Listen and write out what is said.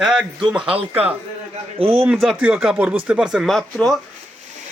একদম হালকা ওম জাতীয় কাপড়, বুঝতে পারছেন? মাত্র।